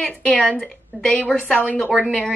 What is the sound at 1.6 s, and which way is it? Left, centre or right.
Speech, left.